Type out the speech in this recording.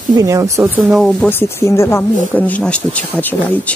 Bine, soțul meu obosit fiind de la muncă, nici n-a știut ce face el aici.